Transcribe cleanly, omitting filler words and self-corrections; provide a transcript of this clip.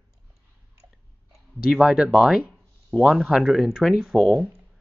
divided by 124.